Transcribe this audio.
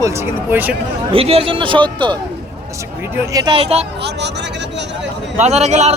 বলছি, কিন্তু 65। ভিডিওর জন্য 70। ভিডিও এটা বাজারে গেলে আর।